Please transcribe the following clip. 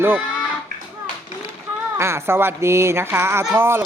ลูก สวัสดีนะคะเอาท่อ